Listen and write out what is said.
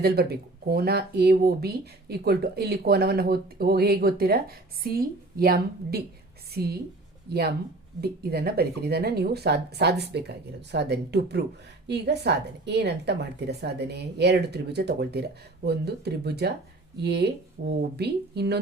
ಬರಬೇಕು. ಕೋನ AOB equal to, ಇಲ್ಲಿ ಕೋನವನ್ನು ಹೇಗೆ ಓದ್ತೀರಾ? CMD, CMD. ಇದನ್ನು ಬರಿತೀರಿ. ಇದನ್ನು ನೀವು ಸಾಧಿಸಬೇಕಾಗಿರೋದು ಸಾಧನೆ, ಟು ಪ್ರೂವ್. ಈಗ ಸಾಧನೆ ಏನಂತ ಮಾಡ್ತೀರಾ? ಸಾಧನೆ, ಎರಡು ತ್ರಿಭುಜ ತಗೊಳ್ತೀರಾ. ಒಂದು ತ್ರಿಭುಜ AOB, ಇನ್ನೊಂದು.